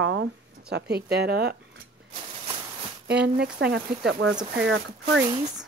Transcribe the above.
So I picked that up. And next thing I picked up was a pair of capris.